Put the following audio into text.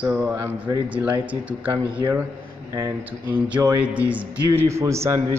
So I'm very delighted to come here and to enjoy this beautiful sandwich.